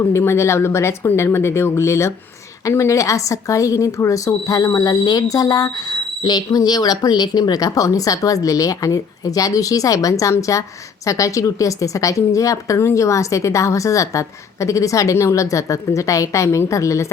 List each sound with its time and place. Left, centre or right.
0.1 s a woman's voice: left